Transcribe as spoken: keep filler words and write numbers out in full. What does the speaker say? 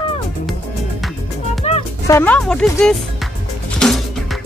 Saima, what is this?